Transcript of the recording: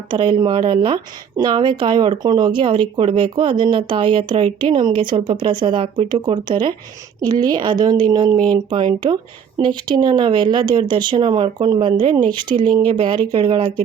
ಥರ ಇಲ್ಲಿ ಮಾಡಲ್ಲ. ನಾವೇ ಕಾಯಿ ಒಡ್ಕೊಂಡು ಹೋಗಿ ಅವ್ರಿಗೆ ಕೊಡಬೇಕು. ಅದನ್ನು ತಾಯಿ ಹತ್ರ ಇಟ್ಟು ನಮಗೆ ಸ್ವಲ್ಪ ಪ್ರಸಾದ ಹಾಕ್ಬಿಟ್ಟು ಕೊಡ್ತಾರೆ ಇಲ್ಲಿ. ಅದೊಂದು ಇನ್ನೊಂದು main point. Next ಇನ್ನು ನಾವೆಲ್ಲ ದೇವ್ರ ದರ್ಶನ ಮಾಡ್ಕೊಂಡು ಬಂದರೆ ನೆಕ್ಸ್ಟ್ ಇಲ್ಲಿ ಹಿಂಗೆ ಬ್ಯಾರಿಕೇಡ್ಗಳು ಹಾಕಿ.